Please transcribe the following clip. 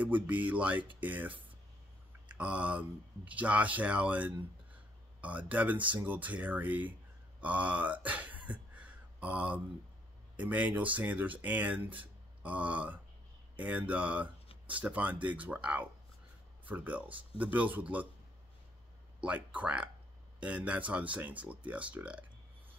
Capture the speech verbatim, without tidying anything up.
It would be like if um, Josh Allen, uh, Devin Singletary, uh, um, Emmanuel Sanders, and uh, and uh, Stefon Diggs were out for the Bills. The Bills would look like crap, and that's how the Saints looked yesterday.